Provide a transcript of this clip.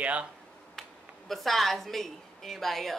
Yeah. Besides me, anybody else?